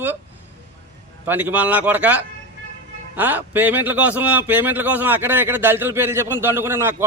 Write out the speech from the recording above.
పనికి మళ్ళీ నా కొడక. పేమెంట్ల కోసం అక్కడ ఇక్కడ దళితుల పేర్లు చెప్పుకుని దండుకునే నా.